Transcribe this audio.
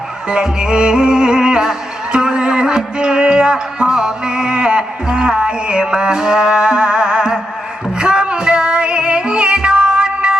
และเนื้อจุนเจือพ่อแม่ให้มา คำไหนนอนไหน